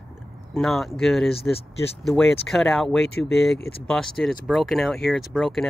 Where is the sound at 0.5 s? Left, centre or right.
Centre.